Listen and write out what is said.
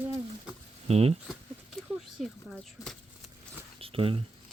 М? Я таких у всіх бачу. Стой.